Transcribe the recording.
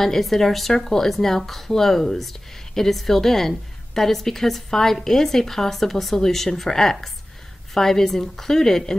Is that our circle is now closed. It is filled in. That is because 5 is a possible solution for x. 5 is included in